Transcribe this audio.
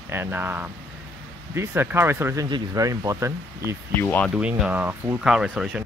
And this car restoration jig is very important if you are doing a full car restoration.